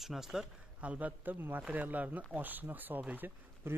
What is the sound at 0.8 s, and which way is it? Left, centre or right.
Speech, right.